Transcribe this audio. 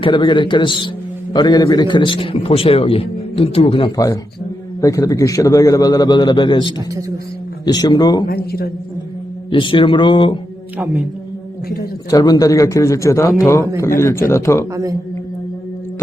케레베게레케레스 어레게레베게레케레스 보세요. 여기 눈 뜨고 그냥 봐요. 레케레베게 쉐레베게레베레베레베레스 예수 이름으로. 많이 길어졌. 예수 이름으로. 아멘. 길어졌다. 짧은 다리가 길어질지어다. 더 길어질지어다. 더. 아멘.